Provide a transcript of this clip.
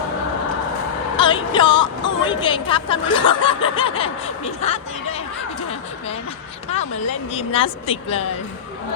เอ้ยเดาะโอ้ยเก่งครับท่านผู้ชม มีท่าตีด้วย แม่ท่าเหมือนเล่นยิมนาสติกเลย